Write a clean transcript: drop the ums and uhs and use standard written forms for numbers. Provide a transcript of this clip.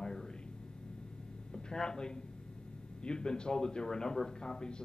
Apparently, you'd been told that there were a number of copies.